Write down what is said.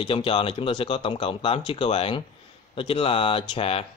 Trong trò này chúng ta sẽ có tổng cộng 8 chiếc cơ bản. Đó chính là Charge.